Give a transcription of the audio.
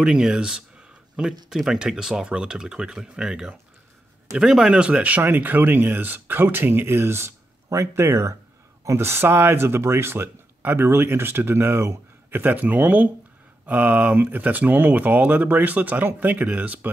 Coating is, let me see if I can take this off relatively quickly. There you go. If anybody knows what that shiny coating is right there on the sides of the bracelet, I'd be really interested to know if that's normal. If that's normal with all leather bracelets. I don't think it is, but.